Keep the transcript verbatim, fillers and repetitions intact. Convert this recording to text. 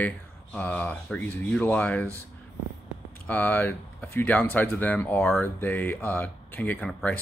Uh, they're easy to utilize. Uh, a few downsides of them are they uh, can get kind of pricey.